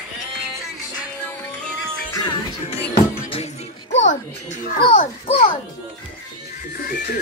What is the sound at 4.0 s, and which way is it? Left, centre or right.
Speech, left.